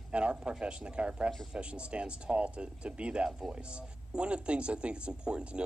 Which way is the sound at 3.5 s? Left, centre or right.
Right.